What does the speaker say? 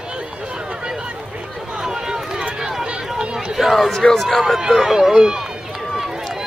Girls, girls coming through.